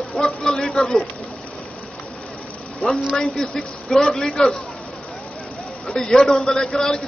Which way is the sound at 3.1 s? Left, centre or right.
Centre.